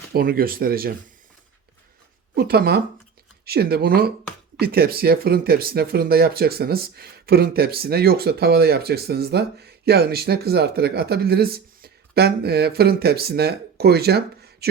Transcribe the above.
Onu göstereceğim. Bu tamam. Şimdi bunu bir tepsiye, fırın tepsisine, fırında yapacaksanız fırın tepsisine, yoksa tavada yapacaksanız da yağın içine kızartarak atabiliriz. Ben fırın tepsisine koyacağım.